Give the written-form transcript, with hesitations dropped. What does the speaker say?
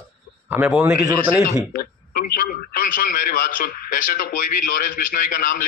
हमें बोलने की जरूरत नहीं थी। सुन सुन सुन सुन, मेरी बात सुन। ऐसे तो कोई भी लॉरेंस बिश्नोई का नाम।